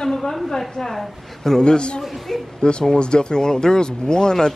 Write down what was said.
Some of them, but I know this one was definitely one of them. There was one, I